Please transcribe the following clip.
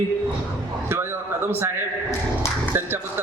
शिवाजीराव कदम साहेब त्यांच्याबद्दल.